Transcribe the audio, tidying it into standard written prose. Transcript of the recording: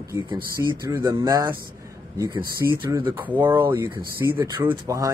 You can see through the mess. You can see through the quarrel. You can see the truth behind.